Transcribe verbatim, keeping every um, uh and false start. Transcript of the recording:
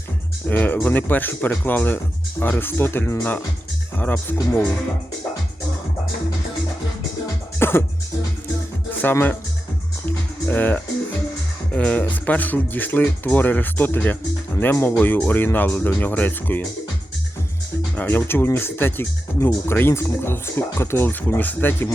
Е, Вони перші переклали Аристотеля на арабську мову. Саме е, е, спершу дійшли твори Аристотеля не мовою оригіналу давньогрецькою. А Я вчив в університеті, ну, українському католицькому університеті.